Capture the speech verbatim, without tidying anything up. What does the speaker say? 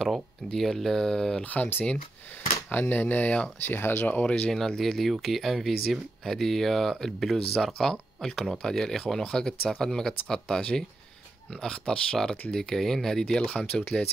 ديال الخمسين. عندنا هنايا شي حاجة original ديال يوكي invisible، هذه هي ال bleu الزرقاء، الكنوطه ديال الاخوان، واخا كتعقد ما كتقطعش، من أخطر الشارط اللي كاين. هذه ديال الخمسة وثلاثين.